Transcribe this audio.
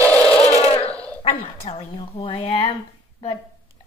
I'm not telling you who I am, but.